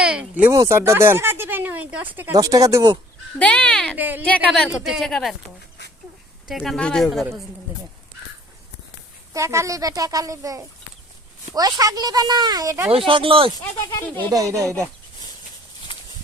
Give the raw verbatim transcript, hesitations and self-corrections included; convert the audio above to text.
লিমু চারটা দেন। টাকা দিবেন ওই দশ টাকা। দশ টাকা দিব। দেন, টাকা বের করতে, টাকা বের কর, টাকা না বের করা ভিডিও করে। পর্যন্ত দেবে। টাকা লিবে, টাকা লিবে। ওই শাক লিবে না, এটা। ওই শাক লয়। এটা লিবে। এটা এটা এটা।